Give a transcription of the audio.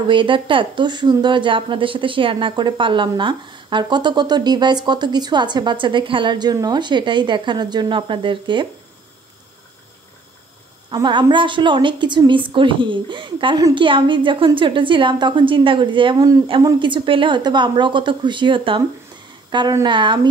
ওয়েদারটা এত সুন্দর যা আপনাদের সাথে শেয়ার না করে পারলাম না। আর কত কত ডিভাইস, কত কিছু আছে বাচ্চাদের খেলার জন্য, সেটাই দেখানোর জন্য আপনাদেরকে। আমরা আসলে অনেক কিছু মিস করি, কারণ কি আমি যখন ছোট ছিলাম তখন চিন্তা করি যে এমন এমন কিছু পেলে হয়তো বা আমরাও কত খুশি হতাম। কারণ আমি